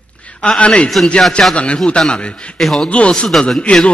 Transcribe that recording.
啊，按呢增加家长的负担啊袂，会予弱势的人越弱。